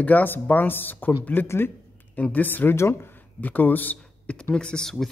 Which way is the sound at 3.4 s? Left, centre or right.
Left.